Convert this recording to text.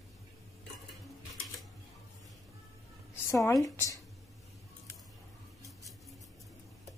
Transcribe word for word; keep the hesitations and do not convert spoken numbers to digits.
Salt.